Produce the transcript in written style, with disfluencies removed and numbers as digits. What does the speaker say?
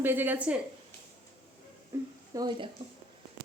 বেজে গেছে, ওই দেখো।